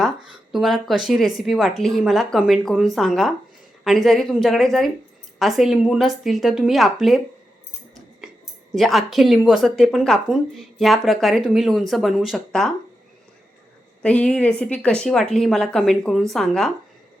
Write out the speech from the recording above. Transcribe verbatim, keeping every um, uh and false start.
तुम्हाला कशी रेसिपी वाटली ही मला कमेंट करून सांगा. आणि जरी तुमच्याकडे जरी असे लिंबू नसतील तर तुम्ही आपले जे अख्खे लिंबू असतात ते पण कापून ह्या प्रकारे तुम्ही लोणचं बनवू शकता. तर ही रेसिपी कशी वाटली ही मला कमेंट करून सांगा.